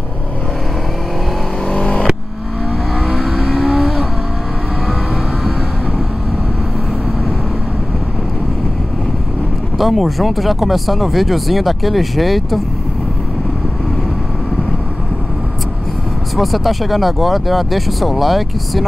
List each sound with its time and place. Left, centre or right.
1.7 s vehicle: centre
3.3 s vehicle: centre
9.8 s speech: centre
16.3 s speech: centre